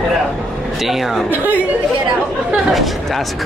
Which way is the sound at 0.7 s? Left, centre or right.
Centre.